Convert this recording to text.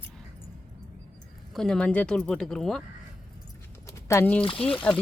கொஞ்சம் மஞ்சத்தூள் போட்டுக்கிருவோம். தண்ணி ஊற்றி அப்படி.